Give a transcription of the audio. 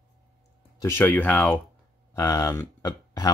To show you how